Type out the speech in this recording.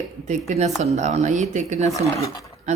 Thickness ഉണ്ടാവണം. ഈ thickness മതി.